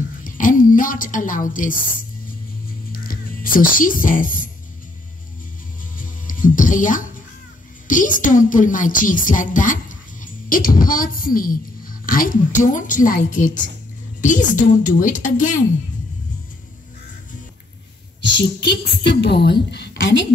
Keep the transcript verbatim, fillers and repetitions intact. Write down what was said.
And not allow this. So she says, Bhaiya, please don't pull my cheeks like that. It hurts me. I don't like it. Please don't do it again. She kicks the ball and it